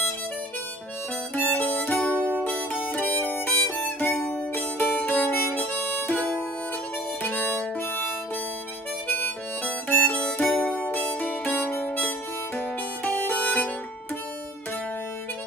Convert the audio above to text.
(no speech)